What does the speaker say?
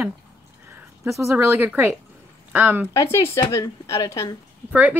This was a really good crepe. I'd say 7 out of 10. For it